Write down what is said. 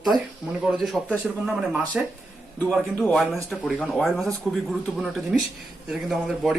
তাই মনে করো যে সপ্তাহে সেরকম না, মানে মাসে দুবার কিন্তু অয়েল ম্যাসাজটা করি, কারণ অয়েল ম্যাসাজ খুবই গুরুত্বপূর্ণ একটা জিনিস, যেটা কিন্তু আমাদের বডি।